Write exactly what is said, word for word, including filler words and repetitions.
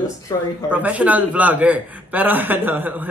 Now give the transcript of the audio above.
Just try hard. Professional vlogger. Pero ano,